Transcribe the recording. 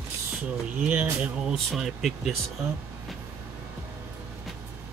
So yeah, and also I picked this up.